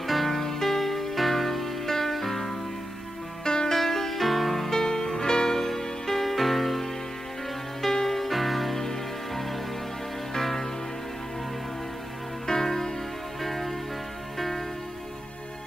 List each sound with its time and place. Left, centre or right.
0.0 s music: centre
3.4 s music: left
3.7 s music: centre
4.6 s music: centre
12.4 s music: centre